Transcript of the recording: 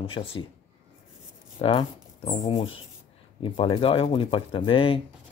No chassi, tá? Então vamos limpar legal. Eu vou limpar aqui também.